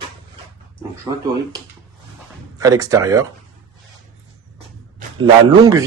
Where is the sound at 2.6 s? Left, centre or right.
Centre.